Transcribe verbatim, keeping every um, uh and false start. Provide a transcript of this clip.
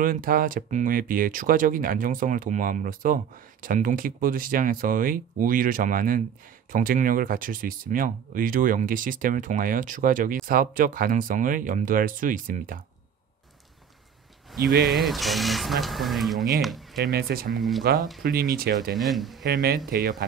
타 제품에 비해 추가적인 안정성을 도모함으로써 전동 킥보드 시장에서의 우위를 점하는 경쟁력을 갖출 수 있으며 의료 연계 시스템을 통하여 추가적인 사업적 가능성을 염두할 수 있습니다. 이외에 저희는 스마트폰을 이용해 헬멧의 잠금과 풀림이 제어되는 헬멧 대여.